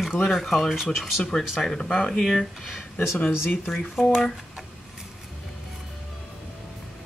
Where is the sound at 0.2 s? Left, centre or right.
Centre.